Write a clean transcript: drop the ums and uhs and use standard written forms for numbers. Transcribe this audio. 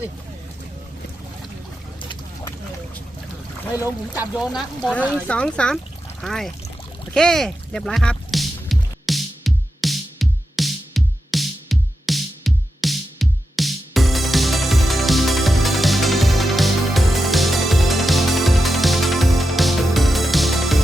ไม่ลงผมจับโยนนะข้างบน หนึ่งสองสามไปโอเค เรียบร้อยครับ